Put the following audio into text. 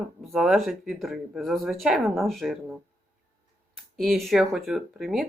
Залежить від риби. Зазвичай вона жирна. І що я хочу примітити,